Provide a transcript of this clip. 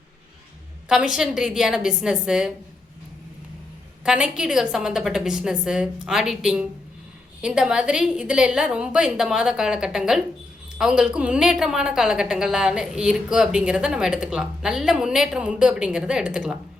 Commission ரீதியான business, கணக்கீடுகள் சம்மந்தப்பட்ட பிஸ்னஸ்ஸு, ஆடிட்டிங், இந்த மாதிரி இதில் எல்லாம் ரொம்ப இந்த மாத காலகட்டங்கள் அவங்களுக்கு முன்னேற்றமான காலகட்டங்களாக இருக்குது அப்படிங்கிறத நம்ம எடுத்துக்கலாம். நல்ல முன்னேற்றம் உண்டு அப்படிங்கிறத எடுத்துக்கலாம்.